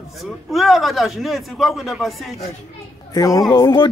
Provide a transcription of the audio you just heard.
Uye akati hazvinetsi, kwakuenda pasearch.